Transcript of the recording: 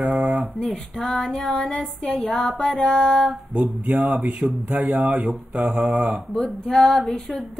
निष्ठा ज्ञानस्य या परा। बुद्ध्या विशुद्धया युक्तः। बुद्ध्या।